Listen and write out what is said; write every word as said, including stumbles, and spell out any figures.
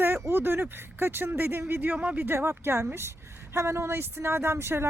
U dönüp kaçın dediğim videoma bir cevap gelmiş. Hemen ona istinaden bir şeyler